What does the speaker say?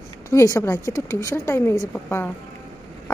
তুই এইসব রাখিয়ে তো টিউশনের টাইম হয়ে গেছে পাপা।